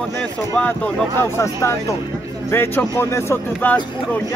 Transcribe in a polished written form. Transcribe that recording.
Con eso, vato, no causas tanto. De hecho, con eso tú das puro.